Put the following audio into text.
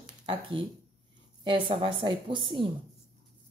Aqui, essa vai sair por cima.